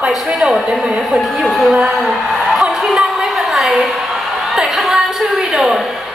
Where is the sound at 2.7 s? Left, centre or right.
Centre.